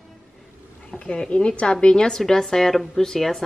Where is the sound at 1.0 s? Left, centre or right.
Left.